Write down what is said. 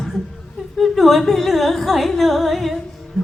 หนูไม่เหลือใครเลย